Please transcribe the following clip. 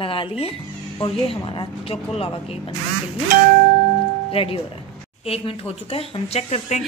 लगा लिए और ये हमारा choco lava cake बनने के लिए रेडी हो रहा है। 1 मिनट हो चुका है, हम चेक करते हैं।